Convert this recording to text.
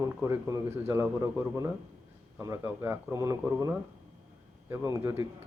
করে কোনো কিছু জ্বালাপোড়া করব না, আমরা কাউকে আক্রমণও করব না। এবং যদি